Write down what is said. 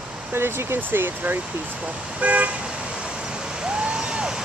But as you can see, it's very peaceful.